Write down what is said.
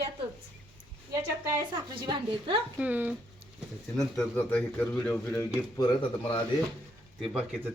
यातच याच्यात काय साखरेची भांडी आहेत हं? त्याच्यानंतर आता हे कर, video video gift परत. आता मला आधी ते बाकीचं.